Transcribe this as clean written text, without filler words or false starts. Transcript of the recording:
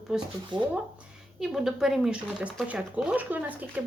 Поступово і буду перемішувати спочатку ложкою, наскільки.